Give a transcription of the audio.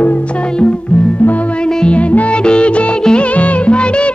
ಬವಣೆಯ ನಡಿಗೆಗೆ.